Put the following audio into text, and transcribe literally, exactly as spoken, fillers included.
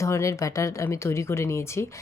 ধরনের ব্যাটার আমি তৈরি করে নিয়েছি।